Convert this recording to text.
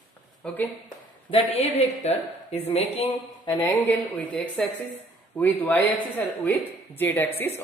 Okay, that A vector is making an angle with x axis, with y axis and with z axis.